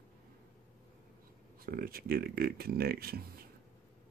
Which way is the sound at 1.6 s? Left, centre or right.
Right.